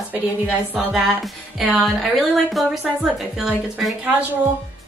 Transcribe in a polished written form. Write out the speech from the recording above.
Video if you guys saw that, and I really like the oversized look. I feel like it's very casual.